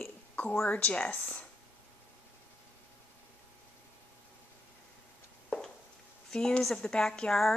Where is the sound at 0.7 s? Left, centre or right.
Left.